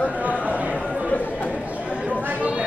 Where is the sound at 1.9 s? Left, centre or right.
Right.